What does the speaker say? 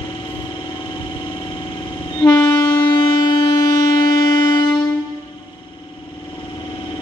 (no speech)